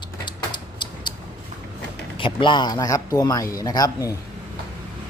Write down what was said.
แคปล่านะครับตัวใหม่นะครับนี่